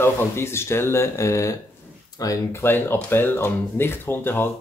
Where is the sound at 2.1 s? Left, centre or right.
Left.